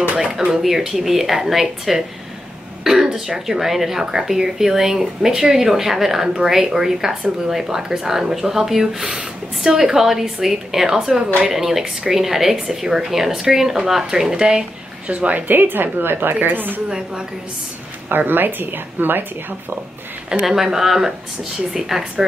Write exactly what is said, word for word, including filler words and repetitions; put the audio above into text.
Like a movie or T V at night to distract your mind at how crappy you're feeling. Make sure you don't have it on bright or you've got some blue light blockers on, which will help you still get quality sleep and also avoid any like screen headaches if you're working on a screen a lot during the day, which is why daytime blue light blockers Daytime blue light blockers are mighty, mighty helpful. And then my mom, since she's the expert